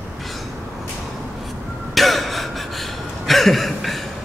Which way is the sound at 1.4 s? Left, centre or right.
Centre.